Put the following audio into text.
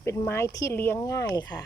เป็นไม้ที่เลี้ยงง่ายค่ะ